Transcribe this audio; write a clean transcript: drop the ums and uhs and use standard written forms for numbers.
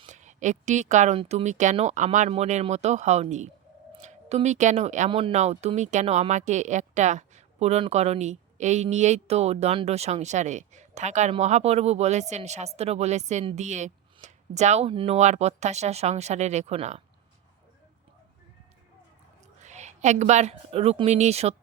একটি কারণ, তুমি কেন আমার মনের মতো হওনি, তুমি কেন এমন নও, তুমি কেন আমাকে একটা পূরণ করনি, এই নিয়েই তো দণ্ড সংসারে থাকার। মহাপ্রভু বলেছেন, শাস্ত্র বলেছেন, দিয়ে যাও, নোয়ার প্রত্যাশা সংসারে রেখো না। একবার রুক্মিণী সত্য।